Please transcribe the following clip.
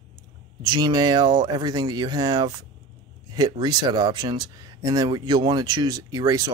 Gmail, everything that you have, hit reset options, and then you'll want to choose erase